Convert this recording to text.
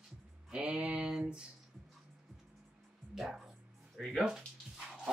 And that one. There you go.